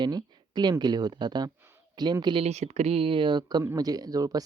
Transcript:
यांनी क्लेम केले होते. आता क्लेम केलेले शेतकरी कमी म्हणजे जवळपास.